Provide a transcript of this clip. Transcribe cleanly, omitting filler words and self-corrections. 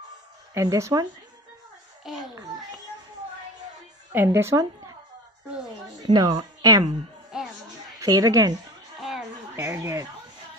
And this one? A. And this one? B. No, M. M. Say it again. M. Very good.